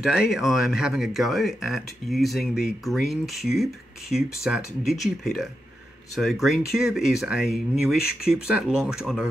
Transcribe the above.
Today I'm having a go at using the Greencube CubeSat Digipeater. So Greencube is a newish CubeSat launched on a